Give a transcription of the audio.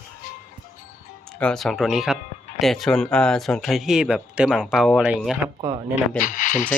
ก็สองตัวนี้ครับ แต่ส่วนใครที่แบบเติมอั่งเปาอะไรอย่างเงี้ยครับ ก็แนะนำเป็นเซนไซ